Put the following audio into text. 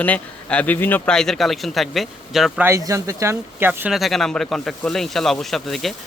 বিভিন্ন প্রাইজের কালেকশন থাকবে। যারা প্রাইস জানতে চান ক্যাপশনে থাকা নাম্বারে কন্ট্যাক্ট করলে ইনশাআল্লাহ অবশ্যই আপনাদেরকে।